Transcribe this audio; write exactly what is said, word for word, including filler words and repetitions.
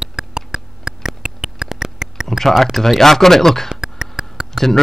I'm trying to activate. I've got it, look. I didn't